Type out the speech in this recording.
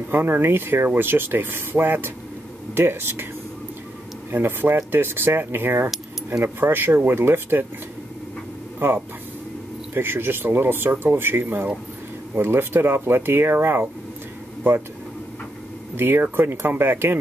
Underneath here was just a flat disc, and the flat disc sat in here, and the pressure would lift it up. Picture just a little circle of sheet metal. Would lift it up, let the air out, but the air couldn't come back in.